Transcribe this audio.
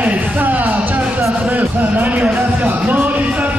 さあチャンスはさあ何を出すか。ノーリスタート。